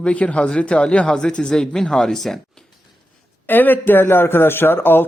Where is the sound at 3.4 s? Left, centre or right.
Left.